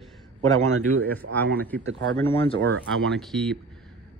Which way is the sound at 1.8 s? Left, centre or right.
Right.